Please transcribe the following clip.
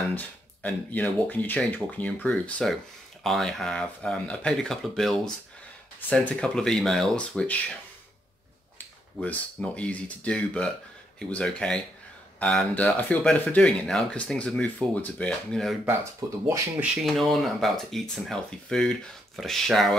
And you know, what can you change? What can you improve? So I have I paid a couple of bills, sent a couple of emails, which was not easy to do, but it was okay. And I feel better for doing it now because things have moved forwards a bit. I'm about to put the washing machine on. I'm about to eat some healthy food. I've had a shower.